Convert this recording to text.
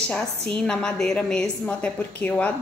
Deixar assim na madeira mesmo, até porque eu